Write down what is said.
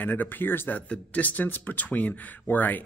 And it appears that the distance between where I